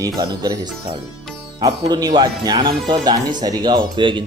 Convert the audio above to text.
నీకు అనుగ్రహిస్తాడు. అప్పుడు నీవు ఆ జ్ఞానంతో దాన్ని సరిగా ఉపయోగించ.